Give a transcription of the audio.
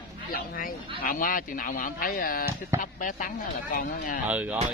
Lộn hay. Không á, chừng nào mà ông thấy xích tóc bé tắn là con đó nha. Ừ rồi.